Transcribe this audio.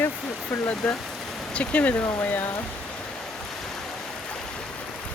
Fırladı. Çekemedim ama ya.